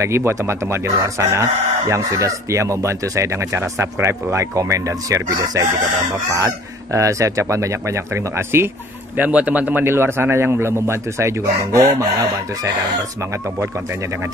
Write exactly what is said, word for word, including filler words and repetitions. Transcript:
Lagi buat teman-teman di luar sana yang sudah setia membantu saya dengan cara subscribe, like, komen, dan share video saya jika bermanfaat. Uh, saya ucapkan banyak-banyak terima kasih. Dan buat teman-teman di luar sana yang belum membantu saya juga monggo, mangga bantu saya dalam bersemangat membuat kontennya dengan